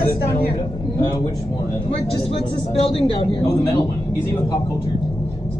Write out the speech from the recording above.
Down here. Which one? What's this building down here? Oh, the metal one. Museum of Pop Culture.